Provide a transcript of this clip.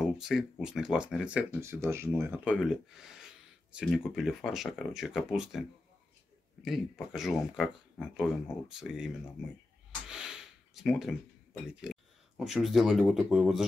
Голубцы, вкусный, классный рецепт, мы всегда с женой готовили. Сегодня купили фарша, короче, капусты. И покажу вам, как готовим голубцы именно мы. Смотрим, полетели. В общем, сделали вот такой вот.